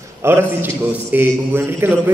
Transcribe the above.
Ahora sí, chicos, Hugo Enrique López.